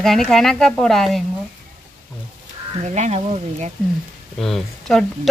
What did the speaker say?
கணி கணக்கா போடாதீங்க. இதெல்லாம். சொட்டு.